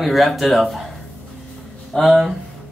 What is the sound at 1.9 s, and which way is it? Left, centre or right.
Speech, centre.